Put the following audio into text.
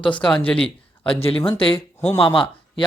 का अंजली? अंजली म्हणते, हो मामा. या.